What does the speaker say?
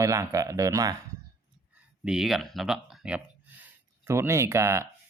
วยล่างก็เดินมา ดีกันนะครับเนาะนี่ครับ สูตรนี้ก็